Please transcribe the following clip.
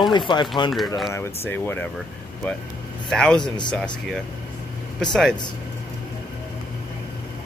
Only 500, and I would say whatever. But 1,000, Saskia. Besides,